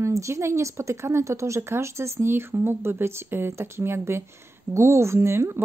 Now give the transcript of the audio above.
Dziwne i niespotykane to to, że każdy z nich mógłby być takim jakby głównym.